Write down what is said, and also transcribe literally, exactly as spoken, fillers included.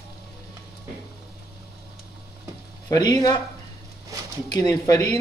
Farina, zucchine in farina.